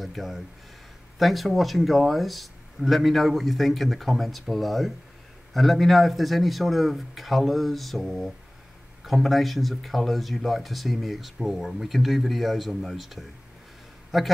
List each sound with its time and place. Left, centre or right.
0.0 s speech: centre